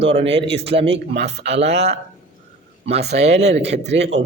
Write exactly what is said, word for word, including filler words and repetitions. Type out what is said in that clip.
ধরনের ইসলামিক মাসআলা মাসায়েলের ক্ষেত্রে।